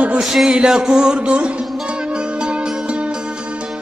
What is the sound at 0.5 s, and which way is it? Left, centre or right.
Music, centre.